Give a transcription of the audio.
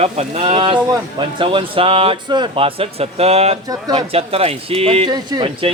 50, 55, 60, 65, 70, 75, 80, 85.